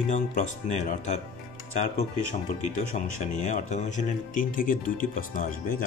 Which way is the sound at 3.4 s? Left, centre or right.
Left.